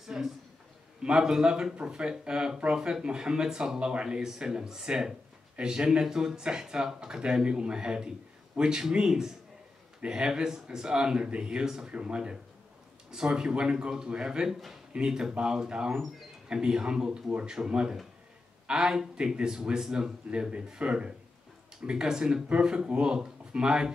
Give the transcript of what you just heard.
My beloved Prophet Muhammad sallallahu alayhi wasallam said, "Jannatu tahta aqdami ummahati," which means the heavens is under the heels of your mother. So if you want to go to heaven, you need to bow down and be humble towards your mother. I take this wisdom a little bit further, because in the perfect world of my